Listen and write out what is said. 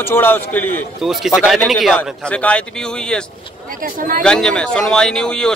छोड़ा उसके लिए। तो उसकी शिकायत नहीं की आपने? शिकायत भी हुई है गंज में, सुनवाई नहीं हुई है।